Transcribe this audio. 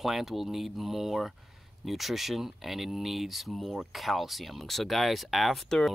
Plant will need more nutrition and it needs more calcium. So guys, after